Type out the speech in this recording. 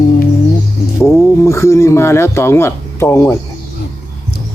โอ้ เมื่อคืนนี้มาแล้วต่องวด ต่องวด